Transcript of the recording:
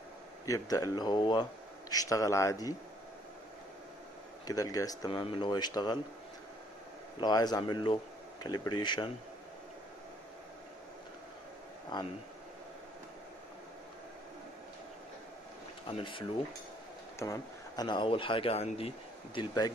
يبدأ اللي هو يشتغل عادي كده. الجهاز تمام اللي هو يشتغل. لو عايز اعمل له calibration عن ال flow، تمام. أنا أول حاجة عندي دي ال bag.